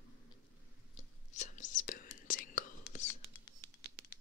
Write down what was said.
Some spoon tingles.